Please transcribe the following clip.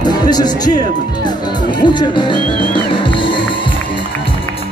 This is Jim Wooten.